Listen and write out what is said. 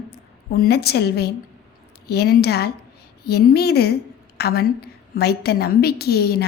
உண்ணச் செல்வேன். ஏனென்றால் என் மீது அவன் வைத்த நம்பிக்கையை.